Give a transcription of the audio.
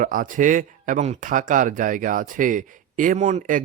আছে এবং থাকার জায়গা আছে, এমন এক।